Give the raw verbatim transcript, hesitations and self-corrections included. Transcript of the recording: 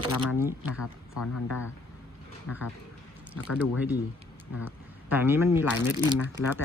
ประมาณนี้นะครับฟอนต์ Honda นะครับ แล้วก็ดูให้ดีนะครับ แต่อันนี้มันมีหลาย made in นะ แล้วแต่